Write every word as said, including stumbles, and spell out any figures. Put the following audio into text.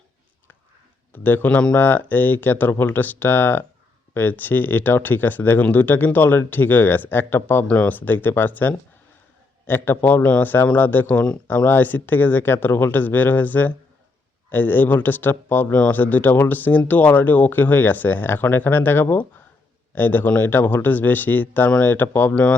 তো দেখুন আমরা এই ক্যাথোড ভোল্টেজটা পেয়েছি, এটাও ঠিক আছে। দেখুন দুইটা কিন্তু অলরেডি ঠিক হয়ে গেছে, একটা প্রবলেম আছে, দেখতে পাচ্ছেন একটা প্রবলেম আছে। আমরা দেখুন আমরা আইসির থেকে যে ক্যাথোড ভোল্টেজ বের হয়েছে, এই এই ভোল্টেজটা প্রবলেম আছে, দুইটা ভোল্টেজ কিন্তু অলরেডি ওকে হয়ে গেছে। এখন এখানে দেখাবো, এই দেখুন এটা ভোল্টেজ বেশি, তার মানে এটা প্রবলেম।